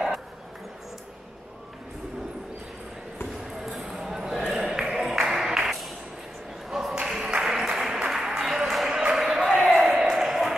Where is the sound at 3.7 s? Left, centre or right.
Centre.